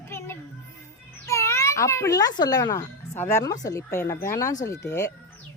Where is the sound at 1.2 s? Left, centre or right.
Centre.